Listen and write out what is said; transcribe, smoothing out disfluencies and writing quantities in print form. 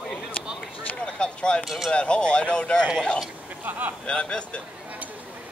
You're gonna come trying through that hole, I know darn well. And I missed it.